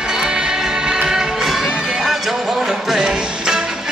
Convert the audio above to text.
Yeah, I don't wanna break.